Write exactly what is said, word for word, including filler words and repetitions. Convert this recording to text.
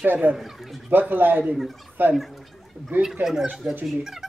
Verder begeleiding van buurtkenners dat jullie.